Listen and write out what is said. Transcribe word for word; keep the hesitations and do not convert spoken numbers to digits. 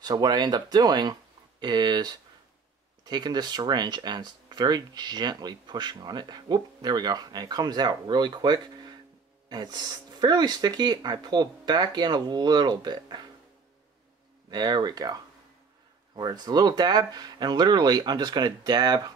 So what I end up doing is taking this syringe and very gently pushing on it. Whoop, there we go. And it comes out really quick. And it's fairly sticky. I pull back in a little bit. There we go. Where it's a little dab, and literally I'm just gonna dab.